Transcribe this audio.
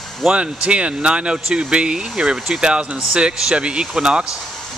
110902B. Here we have a 2006 Chevy Equinox.